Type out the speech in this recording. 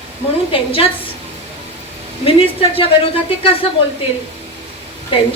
म्हणून त्यांच्याच मिनिस्टरच्या विरोधात ते कसं बोलतील? त्यांच्या.